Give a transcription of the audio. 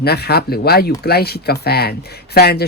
นะครับ หรือว่าอยู่ใกล้ชิดกับแฟน แฟนจะ